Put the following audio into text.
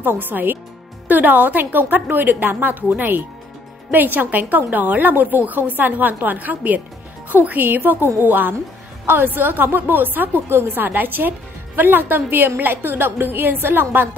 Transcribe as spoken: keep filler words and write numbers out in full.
Vòng xoáy, từ đó thành công cắt đuôi được đám ma thú này. Bên trong cánh cổng đó là một vùng không gian hoàn toàn khác biệt, không khí vô cùng u ám. Ở giữa có một bộ xác của cường giả đã chết, vẫn Lạc Tâm Viêm lại tự động đứng yên giữa lòng bàn.